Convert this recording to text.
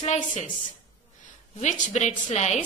Slices. Which bread slice?